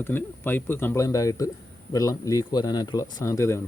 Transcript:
Pipe complaint ആയിട്ട് വെള്ളം leak വരാനായിട്ടുള്ള സാധ്യതയുണ്ട്.